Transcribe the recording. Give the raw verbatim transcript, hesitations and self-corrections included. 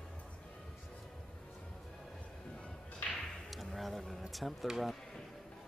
And rather than attempt the run.